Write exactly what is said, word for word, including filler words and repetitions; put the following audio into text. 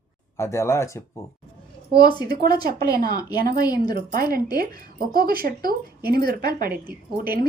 అదెలా చెప్పు. ఓస్, ఇది కూడా చెప్పలేనా? ఎనభై ఎనిమిది రూపాయలంటే ఒక్కొక్క షర్టు ఎనిమిది రూపాయలు పడిద్ది. ఒకటి ఎనిమిది.